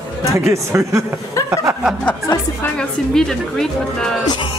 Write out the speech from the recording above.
Dann gehst du wieder. Soll ich sie fragen, ob sie ein Meet and Greet mit einer...